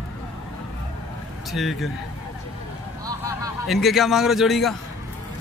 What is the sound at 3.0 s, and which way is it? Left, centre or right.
A man's voice, centre.